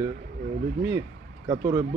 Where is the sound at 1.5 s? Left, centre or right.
Centre.